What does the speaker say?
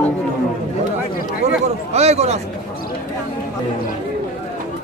এই।